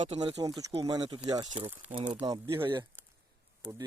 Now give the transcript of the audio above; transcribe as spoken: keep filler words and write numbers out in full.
На лісовому точку у мене тут ящерок. Вона одна бігає, побігає.